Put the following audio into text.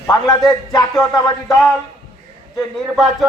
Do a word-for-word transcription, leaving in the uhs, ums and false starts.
বাংলাদেশ জাতীয়তাবাদী দল যে নির্বাচন।